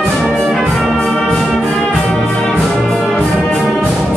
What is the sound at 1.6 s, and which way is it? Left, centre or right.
Brass instrument, centre.